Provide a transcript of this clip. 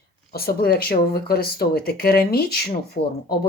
Особливо, якщо ви використовуєте керамічну форму,